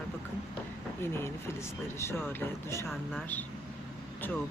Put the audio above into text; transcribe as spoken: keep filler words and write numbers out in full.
Bakın yeni yeni filizleri şöyle düşenler çoğu.